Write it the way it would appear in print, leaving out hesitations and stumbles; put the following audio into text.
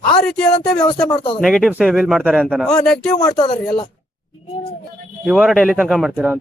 ಆ ರೀತಿಯಾದಂತೆ ವ್ಯವಸ್ಥೆ ಮಾಡ್ತಾ ಇದಾರೆ. ನೆಗೆಟಿವ್ ಬಿಲ್ ಮಾಡ್ತಾರೆ ಅಂತ. ನೆಗೆಟಿವ್ ಮಾಡ್ತಾ ಇದಾರೆ ಎಲ್ಲ. ಈ ಹೋರಾಟ ಎಲ್ಲಿ ತನಕ ಮಾಡ್ತೀರಾ ಅಂತ?